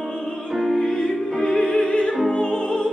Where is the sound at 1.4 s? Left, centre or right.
Left.